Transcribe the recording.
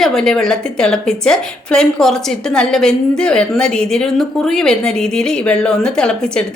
പോലെ വെള്ളത്തിൽ തിളപ്പിച്ച് ഫ്ലെയിം കുറച്ചിട്ട് നല്ല വെന്ത് വരുന്ന രീതിയിൽ, ഒന്ന് കുറുകി വരുന്ന രീതിയിൽ ഈ വെള്ളം ഒന്ന് തിളപ്പിച്ചെടുത്ത്.